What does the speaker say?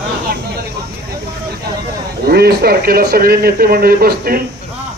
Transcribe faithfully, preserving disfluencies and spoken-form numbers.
वीस तारखेला सगळे नेते मंडळी बसतील.